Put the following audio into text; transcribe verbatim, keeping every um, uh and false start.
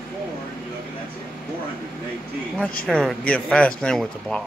Four, and you look at that's it, four hundred eighteen. Watch her get fascinated with the ball.